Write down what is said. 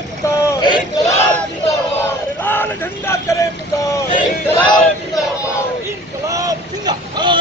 पुकार, लाल झंडा करे पुकार, इंकलाब जिंदाबाद, इंकलाब जिंदाबाद।